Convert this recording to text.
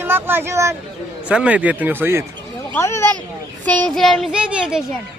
Maklacı var. Sen mi hediye ettin yoksa Yiğit? Yok abi, ben seyircilerimize hediye edeceğim.